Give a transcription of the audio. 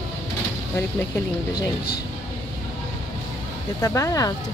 Olha como é que é lindo, gente. E tá barato.